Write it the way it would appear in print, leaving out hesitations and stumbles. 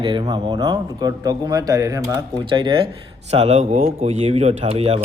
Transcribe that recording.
ထဲမှာပေါ့နော်။ Document title ထဲမှာကိုကြိုက်တဲ့စာလုံးကိုကိုရေးပြီးတော့ထားလို့ရပါ။